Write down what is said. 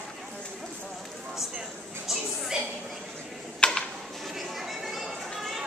Stand.